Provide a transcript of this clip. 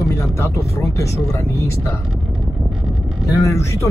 Millantato fronte sovranista, che non è riuscito.